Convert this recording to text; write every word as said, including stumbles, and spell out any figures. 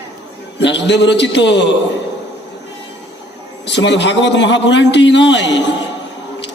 ব্যাসদেব রচিত শ্রীমদ্ ভাগবত মহাপুরাণটি নয়।